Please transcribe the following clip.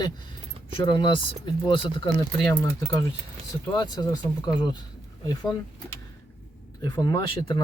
Вчора у нас відбулася така неприємна, як то кажуть, ситуація. Зараз вам покажу от iPhone. iPhone Маші.